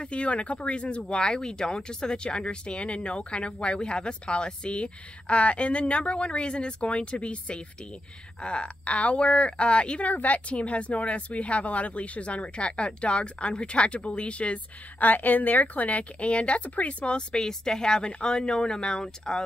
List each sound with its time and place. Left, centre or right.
0.0 s speech: left
10.0 s speech: left
15.0 s speech: left
17.0 s a woman's voice: left